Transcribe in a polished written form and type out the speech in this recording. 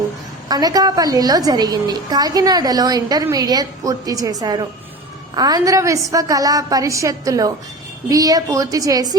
అనకాపల్లిలో జరిగింది. కాకినాడలో ఇంటర్మీడియట్ పూర్తి చేశారు. ఆంధ్ర విశ్వకళా పరిషత్తులో బిఏ పూర్తి చేసి.